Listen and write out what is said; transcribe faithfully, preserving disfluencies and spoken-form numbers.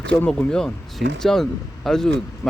쪄 먹으면 진짜 아주.